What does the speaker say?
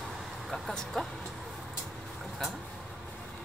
깎아줄까? 깎아?